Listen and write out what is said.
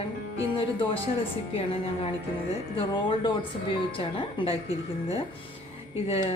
ഇന്നൊരു ദോശ റെസിപ്പിയാണ് ഞാൻ കാണിക്കുന്നത്. ഇത് റോൾഡ് ഓട്സ് ഉപയോഗിച്ചാണ് ഉണ്ടാക്കിയിരിക്കുന്നത്. ഇത്.